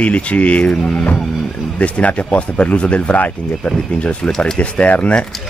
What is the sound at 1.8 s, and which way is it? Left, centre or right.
Speech, left.